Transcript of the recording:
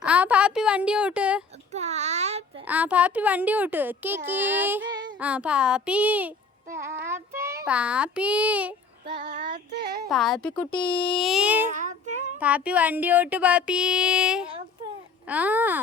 ആ പാപ്പി വണ്ടി ഓട്ട്. ആ പാപ്പി വണ്ടി ഓട്ട്. കേക്കി. ആ പാപ്പി പാപ്പി പാപ്പിക്കുട്ടി പാപ്പി വണ്ടി ഓട്ട് പാപ്പി. ആ.